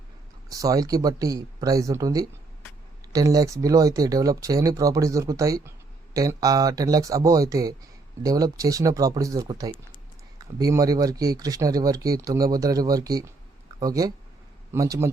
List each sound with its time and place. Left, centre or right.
0.5 s speech: centre